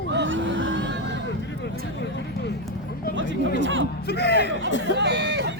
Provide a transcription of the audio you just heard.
드리블 드리블 드리블. 수비!